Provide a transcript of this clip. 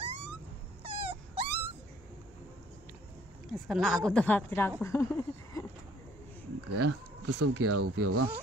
इसका नाक दबा चिराग को। गया? कुछ क्या उपयोग होगा?